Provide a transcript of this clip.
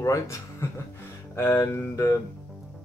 Right? And.